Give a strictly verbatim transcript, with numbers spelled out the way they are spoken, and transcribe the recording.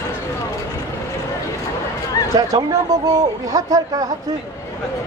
자, 정면 보고 우리 하트 할까요? 하트.